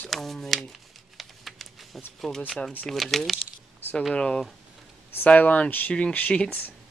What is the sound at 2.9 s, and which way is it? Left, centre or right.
Speech, centre.